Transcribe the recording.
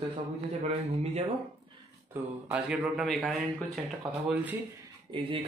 তো সব কিছু আছে, এবার আমি ঘুমিয়ে যাবো। তো আজকের ব্লগটা আমি এখানে এন্ড করছি। একটা কথা বলছি, এই যে।